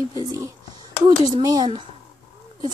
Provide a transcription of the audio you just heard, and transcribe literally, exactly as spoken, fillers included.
Busy. Ooh, there's a man.